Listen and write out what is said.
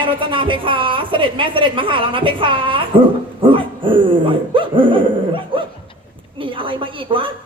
รจนาเพคะ เสด็จแม่เสด็จมาหาเรานะเพคะ หนีอะไรมาอีกวะ